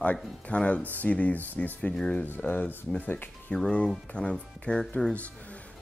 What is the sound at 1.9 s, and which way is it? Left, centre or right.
Speech, left.